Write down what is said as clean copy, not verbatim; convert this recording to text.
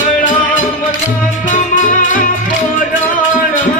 મલકમાં.